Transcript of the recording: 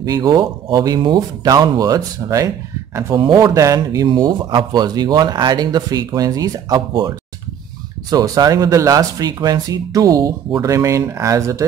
we go or we move downwards, right? And for more than, we move upwards. We go on adding the frequencies upwards. So starting with the last frequency, 2 would remain as it